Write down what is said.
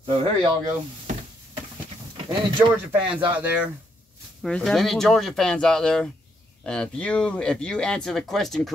So here y'all go. Any Georgia fans out there? Where's any Georgia fans out there? And if you answer the question